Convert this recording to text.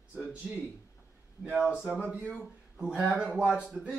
So G. Now, some of you who haven't watched the video,